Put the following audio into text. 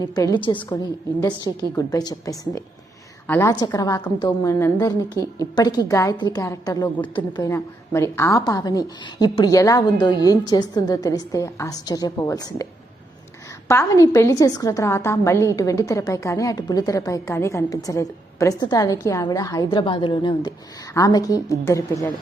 పెళ్లి చేసుకుని ఇండస్ట్రీకి గుడ్ బై చెప్పేసింది. అలా చక్రవాకంతో మనందరికీ ఇప్పటికీ గాయత్రి క్యారెక్టర్లో గుర్తుండిపోయిన మరి ఆ పావని ఇప్పుడు ఎలా ఉందో, ఏం చేస్తుందో తెలిస్తే ఆశ్చర్యపోవాల్సిందే. పావని పెళ్లి చేసుకున్న తర్వాత మళ్ళీ ఇటు వెండి తెరపై కానీ అటు బుల్లితెరపై కానీ కనిపించలేదు. ప్రస్తుతానికి ఆవిడ హైదరాబాదులోనే ఉంది. ఆమెకి ఇద్దరు పిల్లలు.